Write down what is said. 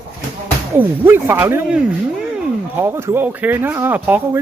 โอ้ยขวานี่พอก็ถือว่าโอเคนะพอก็ไว้